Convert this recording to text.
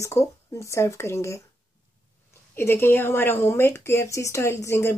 इसको सर्व करेंगे। ये देखें, ये हमारा homemade KFC style zinger.